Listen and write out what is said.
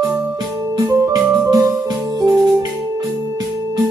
(no speech)